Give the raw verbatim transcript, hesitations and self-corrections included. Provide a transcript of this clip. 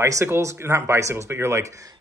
Bicycles, not bicycles, but your like